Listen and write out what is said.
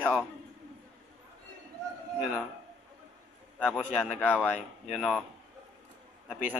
Oh. You know. Tapos yan, nag-away. You know. Napisan.